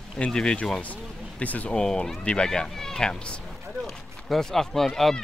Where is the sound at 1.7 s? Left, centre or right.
Centre.